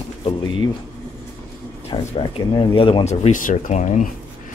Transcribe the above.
I believe. Ties back in there, and the other one's a recirc line.